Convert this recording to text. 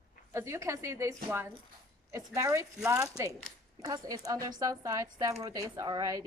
As you can see, this one, it's very fluffy because it's under sunlight several days already.